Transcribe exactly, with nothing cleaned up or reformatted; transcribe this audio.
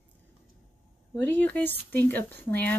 What do you guys think a plan